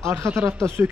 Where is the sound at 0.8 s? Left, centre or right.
Right.